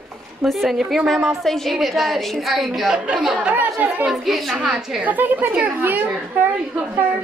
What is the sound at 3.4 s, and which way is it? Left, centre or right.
Speech, right.